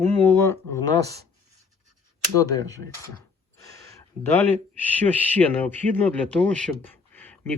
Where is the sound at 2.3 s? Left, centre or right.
Centre.